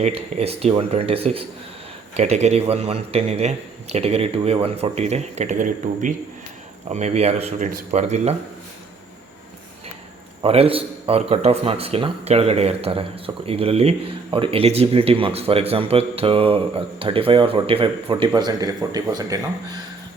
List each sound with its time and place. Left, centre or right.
0.0 s a man's voice: right
10.4 s a man's voice: right